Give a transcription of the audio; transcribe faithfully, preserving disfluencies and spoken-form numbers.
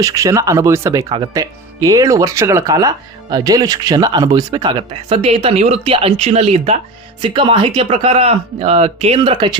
ಶಿಕ್ಷೆಯನ್ನು ಅನುಭವಿಸಬೇಕಾಗತ್ತೆ. ಏಳು ವರ್ಷಗಳ ಕಾಲ ಆ, ಜೈಲು ಶಿಕ್ಷೆಯನ್ನು ಅನುಭವಿಸಬೇಕಾಗತ್ತೆ. ಸದ್ಯ ಈತ ನಿವೃತ್ತಿಯ ಅಂಚಿನಲ್ಲಿ ಇದ್ದ. ಸಿಕ್ಕ ಮಾಹಿತಿಯ ಪ್ರಕಾರ ಆ, ಕೇಂದ್ರ ಕಚೇರಿ.